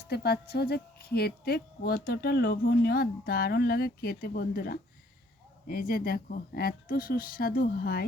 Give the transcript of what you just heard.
বুঝতে পারছো যে খেতে কতটা লোভনীয়, দারুণ লাগে খেতে বন্ধুরা। এই যে দেখো এত সুস্বাদু হয়।